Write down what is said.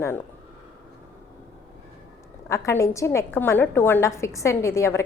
అక్కడి నుంచి నెక్ మనం 2.5 ఫిక్స్ అండి. ఇది ఎవరికి.